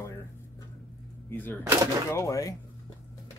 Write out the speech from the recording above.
These are going to go away.